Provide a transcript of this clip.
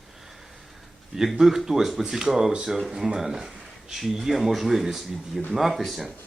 Якби хтось поцікавився в мене, чи є можливість від'єднатися,